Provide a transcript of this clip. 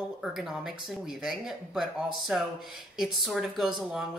Ergonomics and weaving, but also it sort of goes along with